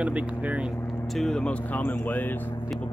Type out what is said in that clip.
Going to be comparing two of the most common ways people